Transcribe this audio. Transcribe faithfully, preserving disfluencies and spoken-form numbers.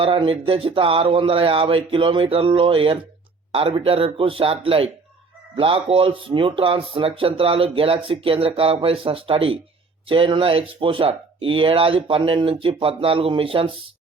ద్వారా నిర్దేశిత ఆరు వందల యాభై కిలోమీటర్లలో earth ఆర్బిటర్కు satellite. Black holes, neutrons నక్షత్రాలు, గెలాక్సీ కేంద్రకాలపై స్టడీ చేయనున్న ఎక్స్పోశాట్. ఈ ఏడాది పన్నెండు నుంచి పద్నాలుగు మిషన్స్.